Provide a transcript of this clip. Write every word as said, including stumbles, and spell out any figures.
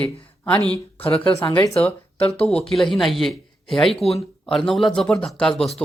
आणि खरं खरं सांगायचं तर तो वकीलही नाहीये. हे ऐकून अर्णवला जबर धक्काच बसतो.